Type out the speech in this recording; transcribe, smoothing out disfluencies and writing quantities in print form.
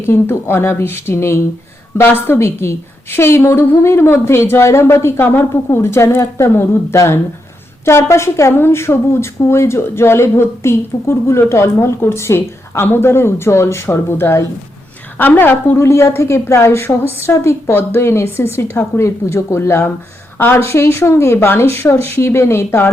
কিন্তু অনাবৃষ্টি নেই। বাস্তবিকই সেই মরুভূমির মধ্যে জয়রামবাটি কামারপুকুর যেন একটা মরুদ্যান। চারপাশে কেমন সবুজ, কুয়ে জলে ভর্তি, পুকুরগুলো টলমল করছে, আমোদরেও জল সর্বদাই। আমরা পুরুলিয়া থেকে প্রায় সহস্রাধিক পদ্ম এনে শ্রী শ্রী ঠাকুরের পুজো করলাম, আর সেই সঙ্গে বানেশ্বর শিব এনে তার।